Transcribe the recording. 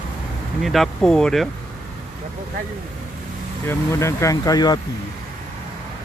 Ini dapur dia. Dapur kayu. Dia menggunakan kayu api.